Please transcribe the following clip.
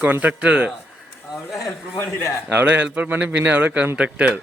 Contractor. അവിടെ helper പണിയില്ലേ? അവിടെ helper പണി, പിന്നെ അവിടെ കോൺട്രാക്ടർ.